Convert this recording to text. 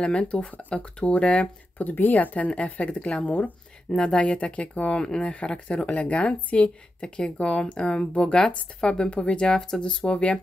Elementów, które podbija ten efekt glamour, nadaje takiego charakteru elegancji, takiego bogactwa, bym powiedziała w cudzysłowie.